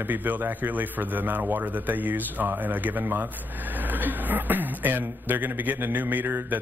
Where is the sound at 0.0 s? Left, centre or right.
Right.